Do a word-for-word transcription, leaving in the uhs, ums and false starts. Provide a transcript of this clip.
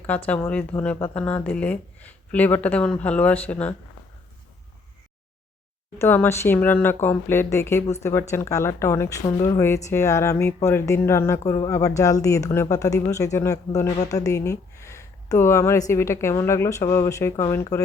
কাঁচামরিচ, ধনে পাতা না দিলে ফ্লেভারটা তেমন ভালো আসে না। তো আমার শিম রান্না কমপ্লিট, দেখেই বুঝতে পারছেন কালারটা অনেক সুন্দর হয়েছে। আর আমি পরের দিন রান্না করব, আবার জাল দিয়ে ধনে পাতা দিব, সেই জন্য এখন ধনে পাতা দিইনি। তো আমার রেসিপিটা কেমন লাগলো সবাই অবশ্যই কমেন্ট করে।